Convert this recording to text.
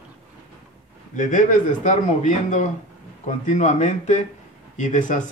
Le debes de estar moviendo continuamente y deshacer.